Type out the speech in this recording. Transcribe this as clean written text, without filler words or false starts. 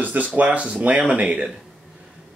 This glass is laminated.